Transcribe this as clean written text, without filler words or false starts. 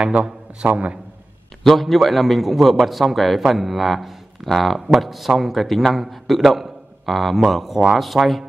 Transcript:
Anh thôi, xong này. Rồi, như vậy là mình cũng vừa bật xong cái phần là bật xong cái tính năng tự động mở khóa xoay.